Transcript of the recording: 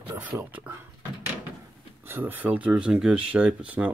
The filter. So the filter's in good shape. It's not